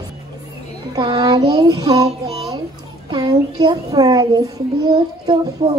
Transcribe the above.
God in heaven, thank you for this beautiful.